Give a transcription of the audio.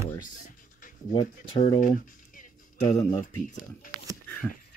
course. What turtle doesn't love pizza?